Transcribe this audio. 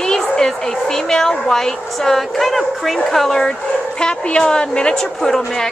Peeves is a female white, kind of cream-colored Papillon miniature poodle mix.